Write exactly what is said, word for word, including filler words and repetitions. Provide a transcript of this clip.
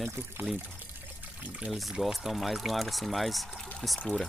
Limpa. Eles gostam mais de uma água assim mais escura.